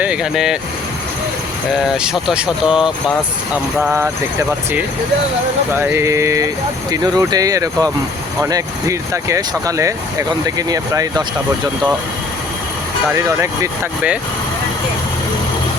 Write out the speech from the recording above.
এখানে শত শত বাস আমরা দেখতে পাচ্ছি। প্রায় তিন রুটেই এরকম অনেক ভিড় থাকে সকালে। এখন থেকে নিয়ে প্রায় 10টা পর্যন্ত গাড়ির অনেক ভিড় থাকবে।